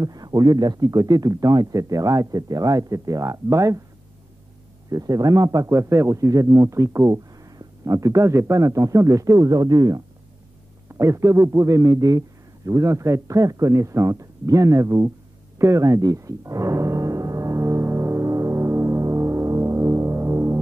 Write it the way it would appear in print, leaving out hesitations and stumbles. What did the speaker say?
au lieu de l'asticoter tout le temps, etc., etc., etc. Bref, je sais vraiment pas quoi faire au sujet de mon tricot. En tout cas, j'ai pas l'intention de le jeter aux ordures. Est-ce que vous pouvez m'aider? Je vous en serai très reconnaissante. Bien à vous, cœur indécis.